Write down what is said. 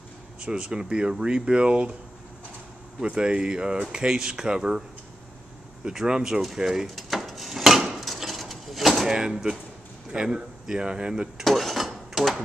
So it's going to be a rebuild with a case cover. The drum's okay, and the torque.